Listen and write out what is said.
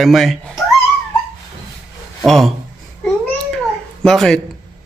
Mo eh. Oh. Bakit?